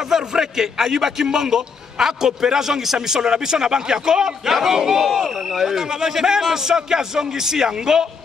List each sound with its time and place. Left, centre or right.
0.1 s a man's voice: centre